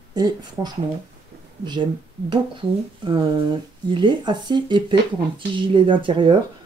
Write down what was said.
Et franchement, j'aime beaucoup. Il est assez épais pour un petit gilet d'intérieur.